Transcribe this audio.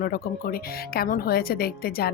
রকম করে। কেমন হয়েছে দেখতে।